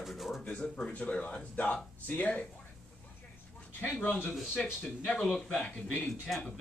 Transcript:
Labrador, visit provincialairlines.ca. 10 runs in the sixth and never looked back in beating Tampa Bay.